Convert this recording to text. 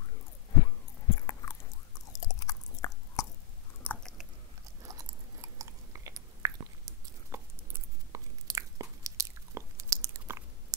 (no speech)